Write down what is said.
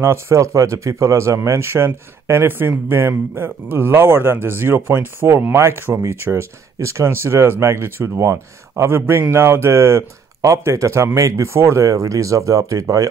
Not felt by the people, as I mentioned. Anything lower than the 0.4 micrometers is considered as magnitude 1. I will bring now the update that I made before the release of the update by